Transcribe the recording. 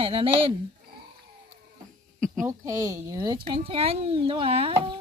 Là nên. Ok, យឺឆ្ងាញ់ឆ្ងាញ់នោះអា។